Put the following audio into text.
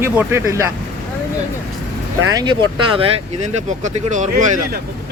പൊട്ടിയിട്ടില്ല. Tank പൊട്ടാതെ ഇതിന്റെ പൊക്കത്തിൽ കൂടെ ഓവർഫ്ലോ ചെയ്താ.